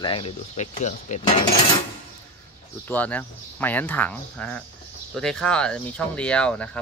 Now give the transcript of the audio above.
แรงเดี๋ยวดูสเปคเครื่องสเปคแรง ดูตัวนะใหม่ยันถังนะฮะตัวเทข้าวอาจจะมีช่องเดียวนะครับ